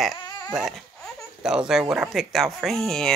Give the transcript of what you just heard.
But those are what I picked out for him.